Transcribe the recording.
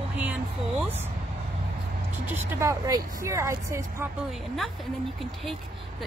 Handfuls to just about right here, I'd say is probably enough, and then you can take the